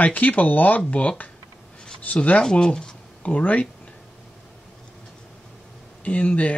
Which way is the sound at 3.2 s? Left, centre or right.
Left.